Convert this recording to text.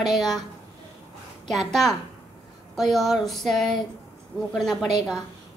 पड़ेगा, क्या था कोई और उससे वो करना पड़ेगा।